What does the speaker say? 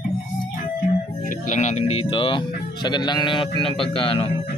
Shoot lang natin dito. Sagad lang natin ng pagka ano.